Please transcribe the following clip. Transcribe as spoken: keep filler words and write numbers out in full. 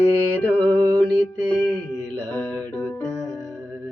ದೋಣಿ ತೇಲಾಡುತ್ತಾ.